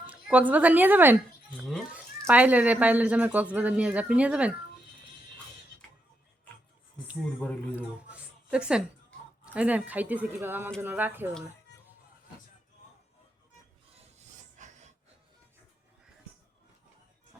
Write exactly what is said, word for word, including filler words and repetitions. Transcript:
কক্সবাজার নিয়ে যাবেন? পায়েলের রে, পায়েলের জামাই কক্সবাজার নিয়ে যাবে, আপনি নিয়ে যাবেন? দেখছেন, এই দেন খাইতেছে কিভাবে, আমার জন্য রাখেও না।